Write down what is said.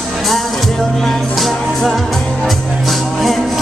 I build myself up.